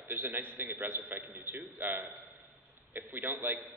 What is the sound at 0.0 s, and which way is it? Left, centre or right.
A man's voice, right.